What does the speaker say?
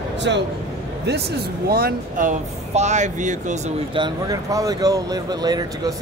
So this is one of 5 vehicles that we've done. We're going to probably go a little bit later to go see.